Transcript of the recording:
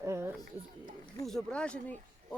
Був зображений.